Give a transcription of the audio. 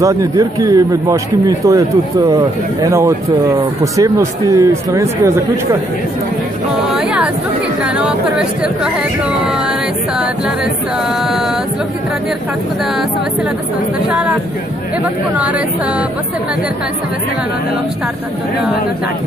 Zadnji dirki med moškimi, to je tudi ena od posebnosti slovenskega zaključka. Ja, zelo hitra, no, prve štiri kroge je bila res zelo hitra dirka, tako da sem vesela, da sem zdržala. Je pa tako, no, res posebna dirka in sem vesela, no, da lahko štartam tudi na taki.